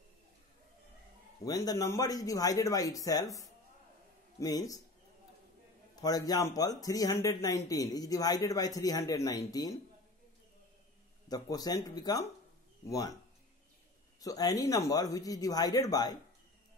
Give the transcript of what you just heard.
When the number is divided by itself, means, for example, 319 is divided by 319, the quotient become 1. So any number which is divided by